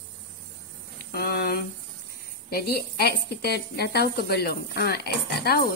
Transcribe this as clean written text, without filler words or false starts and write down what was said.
Jadi X kita dah tahu ke belum? X tak tahu.